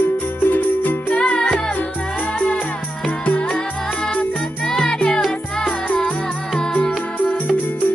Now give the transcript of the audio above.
Kelak setelah dewasa.